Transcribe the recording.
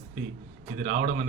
ఇది రావడం.